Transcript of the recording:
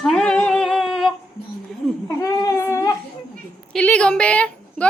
ಇಲ್ಲಿ ಗೊಂಬೆ.